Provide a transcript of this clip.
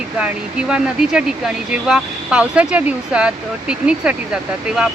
ठिकाणी किंवा नदीच्या ठिकाणी जेव्हा पावसाच्या दिवसात पिकनिकसाठी जातात तेव्हा.